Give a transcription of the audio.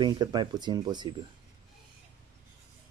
Cât mai puțin posibil.